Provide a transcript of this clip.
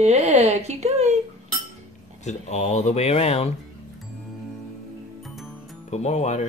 Yeah, keep going. Just all the way around. Put more water.